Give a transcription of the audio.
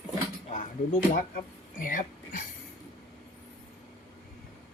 ดูรูปลักษณ์ครับนี่ครับ